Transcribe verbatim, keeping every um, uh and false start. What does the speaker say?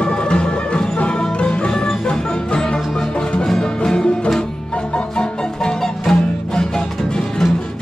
(no speech)